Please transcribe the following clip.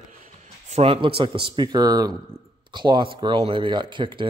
Front looks like the speaker cloth grill maybe got kicked in.